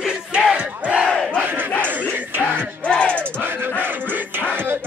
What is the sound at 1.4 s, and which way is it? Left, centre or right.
Battle cry, right.